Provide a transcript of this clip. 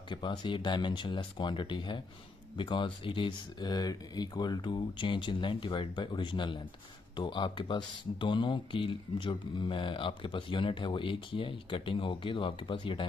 आपके पास ये dimensionless quantity है because it is equal to change in length divide by original length. तो आपके पास दोनों की जो आपके पास यूनिट है वो एक ही है, कटिंग होगी तो आपके पास ये।